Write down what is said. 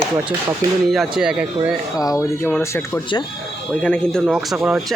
দেখতে পাচ্ছ সব কিন্তু নিয়ে যাচ্ছে এক এক করে, ওইদিকে মানে সেট করছে, ওইখানে কিন্তু নকশা করা হচ্ছে।